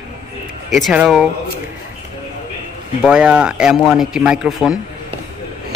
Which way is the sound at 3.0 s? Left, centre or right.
Centre.